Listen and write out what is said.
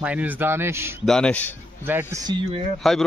My name is Danish. Danish. Glad to see you here. Hi bro.